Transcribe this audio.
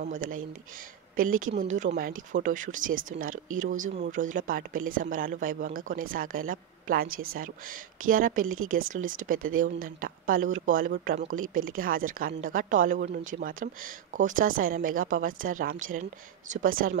మొదలైంది. పెళ్లికి ముందు రొమాంటిక్ ఫోటోషూట్స్ చేస్తున్నారు. ఈ రోజు 3 రోజుల పాటు పెళ్లి సంబరాలు వైభవంగా కొనసాగేలా ప్లాన్ చేశారు. కియారా పెళ్లికి గెస్టుల లిస్టు పెద్దదే ఉందంట. పలువురు బాలీవుడ్ ప్రముఖులు ఈ పెళ్లికి హాజరు కానుండగా టాలీవుడ్ నుంచి మాత్రం కోస్టార్స్ అయిన mega power star Ram Charan, super star.